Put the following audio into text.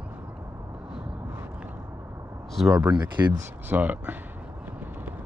This is where I bring the kids, so.